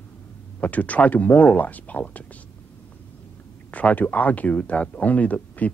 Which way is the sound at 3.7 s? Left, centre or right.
Left.